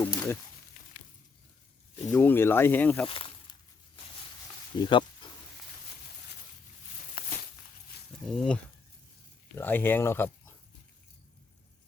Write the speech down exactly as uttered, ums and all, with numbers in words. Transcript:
ตุ่มเลย แต่ยุงนี่หลายแห้งครับ นี่ครับ โอ้ หลายแห้งเนาะครับ